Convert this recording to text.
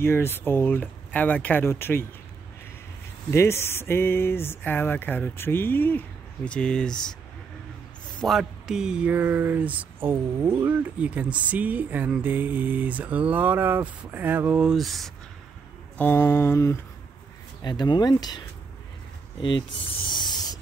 Years old avocado tree. This is avocado tree which is 40 years old, you can see, and there is a lot of avos on at the moment. It's